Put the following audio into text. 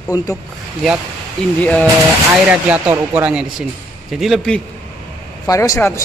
Untuk lihat ini air radiator ukurannya di sini. Jadi lebih Vario 100.